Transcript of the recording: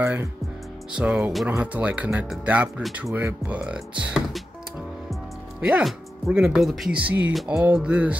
so we don't have to like connect adapter to it. But yeah, we're gonna build a PC. All this.